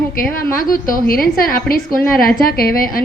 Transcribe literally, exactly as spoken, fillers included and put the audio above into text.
હું કહેવા માગું તો હિરેન સર આપણી સ્કૂલના રાજા કહેવાય અને.